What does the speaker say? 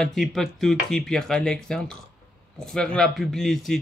Dit pas de souci, Pierre-Alexandre, pour faire la publicité.